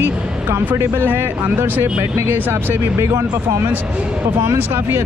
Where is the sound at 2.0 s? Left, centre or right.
Right.